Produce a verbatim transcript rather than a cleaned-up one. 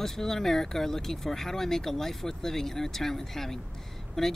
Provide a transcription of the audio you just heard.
Most people in America are looking for, how do I make a life worth living and a retirement worth having? When I